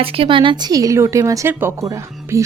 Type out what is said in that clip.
আজকে বানাচ্ছি লোটে মাছের পকোড়া।